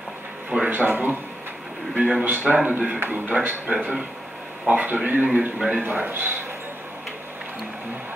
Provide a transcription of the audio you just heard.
For example, we understand a difficult text better after reading it many times.